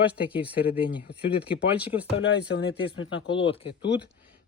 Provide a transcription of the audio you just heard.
Бачите, який всередині. От сюди такі пальчики вставляються, вони тиснуть на колодки. Тут.